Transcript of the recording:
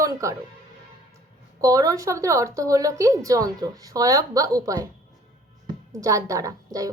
কারক। করণ শব্দের অর্থ হলো কি? যন্ত্র, সহায়ক বা উপায়, যার দ্বারা। যাই হোক।